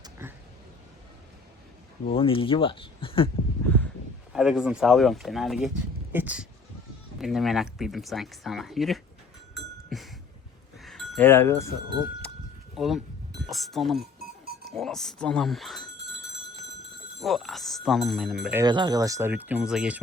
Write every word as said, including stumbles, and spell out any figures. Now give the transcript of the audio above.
Yoğun ilgi var. Hadi kızım, sağlıyorum seni. Hadi geç. Geç. Ben de meraklıydım sanki sana. Yürü. Helal olsun. O- Oğlum aslanım. O aslanım. O aslanım benim be. Evet arkadaşlar, videomuza geçme.